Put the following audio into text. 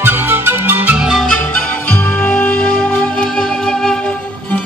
(no speech)